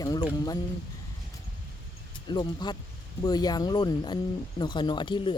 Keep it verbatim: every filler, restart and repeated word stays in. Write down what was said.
ยงลมมัน ลมพัดเบอร์ยางล่นอันเนาะค่ะเนาะที่เหลือ